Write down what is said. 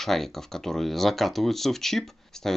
Шариков, которые закатываются в чип, ставят.